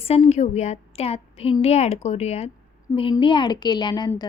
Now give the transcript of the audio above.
बेसन घेऊयात, त्यात भेंडी ॲड करूयात. भेंडी ॲड केल्यानंतर.